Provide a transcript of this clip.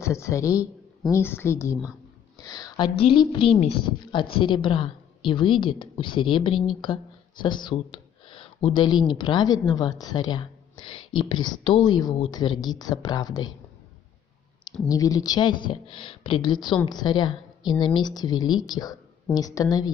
Царей неисследимо. Отдели примесь от серебра, и выйдет у серебряника сосуд. Удали неправедного от царя, и престол его утвердится правдой. Не величайся пред лицом царя, и на месте великих не становись.